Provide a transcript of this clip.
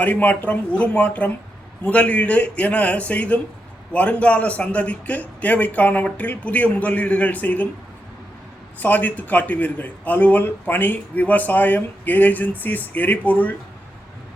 பரிமாற்றம், உருமாற்றம், முதலீடு என செய்தும் வருங்கால சந்ததிக்கு தேவைக்கானவற்றில் புதிய முதலீடுகள் செய்தும் சாதித்து காட்டுவீர்கள். அலுவல், பணி, விவசாயம், ஏஜென்சிஸ், எரிபொருள்.